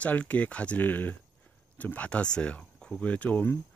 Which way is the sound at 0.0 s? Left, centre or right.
Centre.